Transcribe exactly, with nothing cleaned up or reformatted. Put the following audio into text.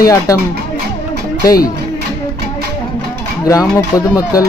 ஆட்டத்தை கிராம பொதுமக்கள்.